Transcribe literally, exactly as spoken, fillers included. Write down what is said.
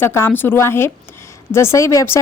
काम सुरू आहे. जसंही वेबसाईट.